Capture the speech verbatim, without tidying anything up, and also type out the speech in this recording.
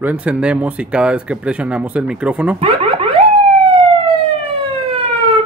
Lo encendemos y cada vez que presionamos el micrófono.